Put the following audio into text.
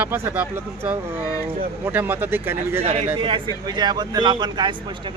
साहेब, आपला तुमचा मोठ्या मताधिक्याने विजय झालेला आहे. ऐतिहासिक विजयाबद्दल आपण काय स्पष्ट?